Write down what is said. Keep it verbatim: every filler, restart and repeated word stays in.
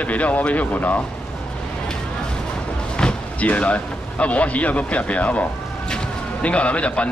袂了，我欲歇睏啊。一个来，啊无我鱼仔阁拼拼好无？恁敢有人欲食番？